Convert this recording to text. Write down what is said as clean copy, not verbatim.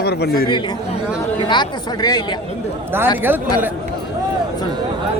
பண்ணுவீங்க. நீ வார்த்தை சொல்றியா இல்லையா? நான் கேள்வி கொடுக்குறேன்.